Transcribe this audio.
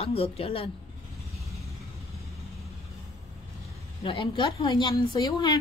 Ngược trở lên. Rồi em kết hơi nhanh xíu ha.